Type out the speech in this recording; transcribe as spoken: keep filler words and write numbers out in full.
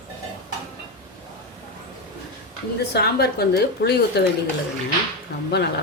இந்த சாம்பாருக்கு வந்து புளி ஊற்ற வேண்டியது இல்லைங்க, ரொம்ப நல்லா.